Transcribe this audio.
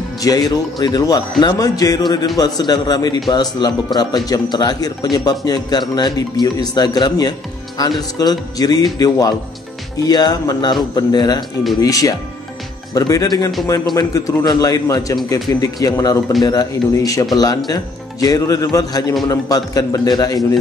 Jairo Riedewald. Nama Jairo Riedewald sedang ramai dibahas dalam beberapa jam terakhir. Penyebabnya karena di bio Instagramnya _Riedewald, ia menaruh bendera Indonesia. Berbeda dengan pemain-pemain keturunan lain macam Kevin Diks yang menaruh bendera Indonesia Belanda, Jairo Riedewald hanya menempatkan bendera Indonesia.